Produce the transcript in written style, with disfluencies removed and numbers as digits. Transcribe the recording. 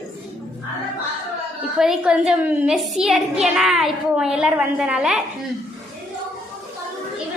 இப்போதைக்கு கொஞ்சம் மெஸ்ஸியாக இருக்கு. ஏன்னா இப்போ எல்லாரும் வந்தனால.